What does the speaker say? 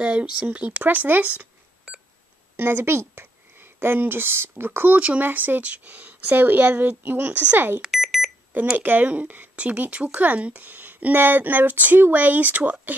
So simply press this and there's a beep. Then just record your message, say whatever you want to say. Then let go, and two beeps will come. And there are two ways to